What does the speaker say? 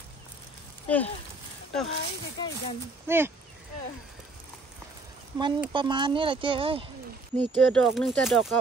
นี่ ดอก ใกล้ๆ กัน นี่ มันประมาณนี้แหละเจ๊เอ้ย นี่เจอดอกหนึ่งจ้ะ ดอก